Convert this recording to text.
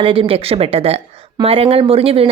പലരും രക്ഷപ്പെട്ടത്. മരങ്ങൾ മുറിഞ്ഞു വീണ.